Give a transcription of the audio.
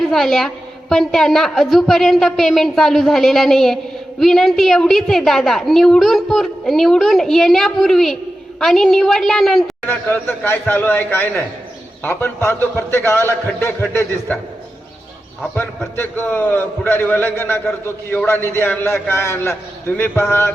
झाल्या, पण त्यांना अजूनपर्यंत पेमेंट चालू झालेला नाहीये. विनंती एवढीच आहे दादा, निवडून येण्यापूर्वी आणि निवडल्यानंतर कळतं काय चालू आहे काय नाही. आपण पाहतो प्रत्येक गावाला खड्डे खड्डे दिसतात. आपण प्रत्येक पुढारी वल्गना करतो की एवढा निधी आणला, काय आणला. तुम्ही पहा.